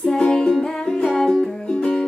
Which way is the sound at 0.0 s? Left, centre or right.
Centre.